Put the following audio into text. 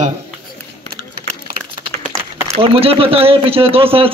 और मुझे पता है पिछले 2 साल।